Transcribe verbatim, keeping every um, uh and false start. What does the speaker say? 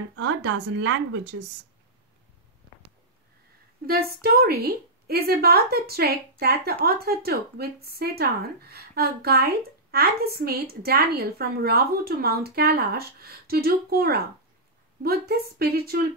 A dozen languages. The story is about the trek that the author took with Tsetan, a guide, and his mate Daniel from Ravu to Mount Kailash to do Kora, Buddhist spiritual.